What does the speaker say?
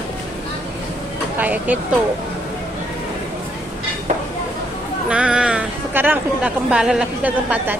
Kayak gitu. Nah, sekarang aku sudah kembali lagi ke tempat tadi.